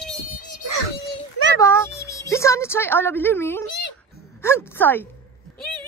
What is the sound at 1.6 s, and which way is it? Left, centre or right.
Speech, centre.